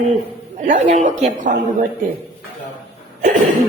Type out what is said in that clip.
แล้วยังบ่เก็บของบ่เบิดติ